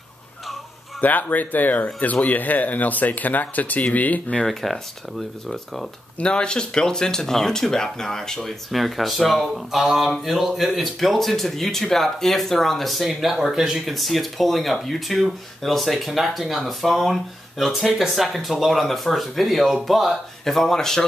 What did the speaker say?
That right there is what you hit, and it'll say connect to TV. Miracast, I believe is what it's called. No, it's just built into the YouTube app now, actually. It's Miracast. So it's built into the YouTube app if they're on the same network. As you can see, it's pulling up YouTube. It'll say connecting on the phone. It'll take a second to load on the first video, but if I want to show